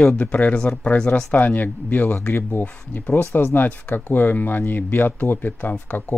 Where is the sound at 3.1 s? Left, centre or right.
Left.